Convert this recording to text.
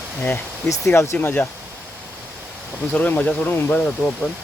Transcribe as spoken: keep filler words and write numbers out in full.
हे हीच ती गावची मजा. आपण सर्व मजा सोडून मुंबईला जातो आपण.